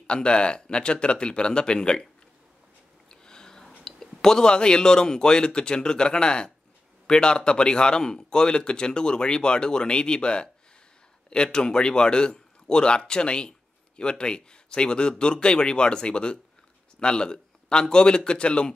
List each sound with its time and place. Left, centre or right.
0.0 s speech: centre
3.1 s a man's voice: centre